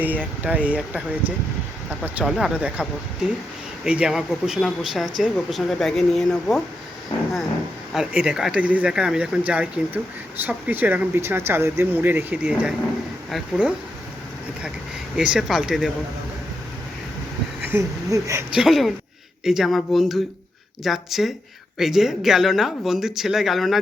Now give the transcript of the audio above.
এই একটা হয়েছে। তারপর চলো আরও দেখাবো। এই যে আমার গোপুসোনা বসে আছে, গোপুসোনাকে ব্যাগে নিয়ে নেবো। হ্যাঁ, আর এই দেখো একটা জিনিস দেখায়, আমি যখন যাই কিন্তু সব কিছু এরকম বিছানার চাদর দিয়ে মুড়ে রেখে দিয়ে যায়, আর পুরো থাকে, এসে পাল্টে দেবো। চলুন, এই যে আমার বন্ধু যাচ্ছে, এই যে গেল না, বন্ধুর ছেলে গেল না।